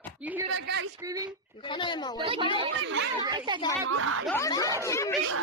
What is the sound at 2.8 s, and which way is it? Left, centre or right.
Speech, right.